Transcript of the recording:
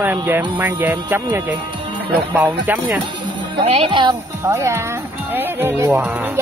Em về em mang về em chấm nha chị. Luộc bầu em chấm nha. Khỏi ấy không? Khỏi. Wow.